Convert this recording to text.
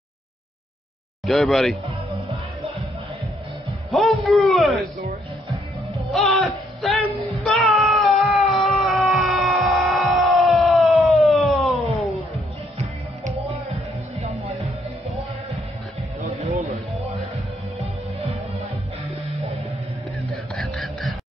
Go, buddy. Homebrewers! Assemble!